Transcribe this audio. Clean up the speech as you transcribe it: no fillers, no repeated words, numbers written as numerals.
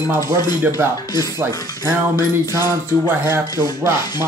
Am I worried about? It's like, how many times do I have to rock my